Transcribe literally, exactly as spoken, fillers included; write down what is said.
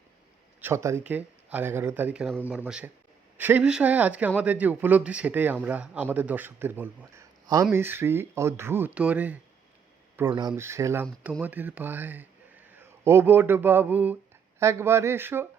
ছ তারিখে আর এগারো তারিখে নভেম্বর মাসে। সেই বিষয়ে আজকে আমাদের যে উপলব্ধি সেটাই আমরা আমাদের দর্শকদের বলবো। আমি শ্রী অদ্ভুতরে প্রণাম সেলাম তোমাদের পায়, ও বোট বাবু একবার এসো।